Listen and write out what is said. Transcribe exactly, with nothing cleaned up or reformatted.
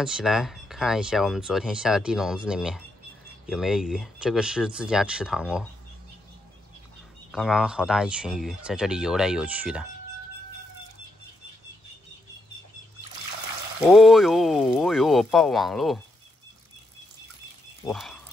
起来看一下我们昨天下的地笼子里面有没有鱼。这个是自家池塘哦。刚刚好大一群鱼在这里游来游去的。哦呦哦呦，爆网喽！哇！